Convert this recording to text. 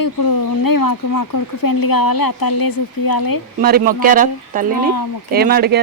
ఇప్పుడు ఉన్నాయి మాకు, మా కొడుకు పెళ్లి కావాలి, ఆ తల్లి చూపియాలి. మరి మొక్కారా తల్లిని? ఏం అడిగారు?